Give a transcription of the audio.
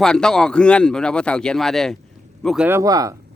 ขวัญต้องออกเฮือน เพิ่นว่า พ่อเฒ่าเขียนมาเด้ บ่เคยมาพ่อ